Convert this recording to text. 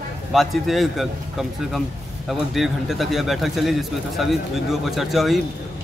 बातचीत है। कम से कम लगभग 1.5 घंटे तक यह बैठक चली, जिसमें सभी बिंदुओं पर चर्चा हुई।